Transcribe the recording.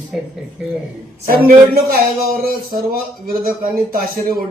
त्याशिवाय साहेब, निवडणूक आयोगावर सर्व विरोधकांनी ताशेरे.